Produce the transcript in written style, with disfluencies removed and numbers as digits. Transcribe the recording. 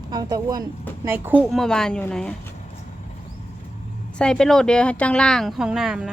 เอาตะอ้วนในคุเมื่อวานอยู่ไหนอะ ใส่ไปโหลดเดียวจังล่างห้องน้ำนะ